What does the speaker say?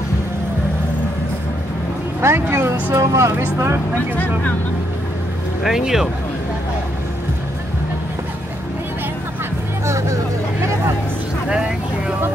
Thank you so much, mister. Thank you so much. Thank you. Thank you.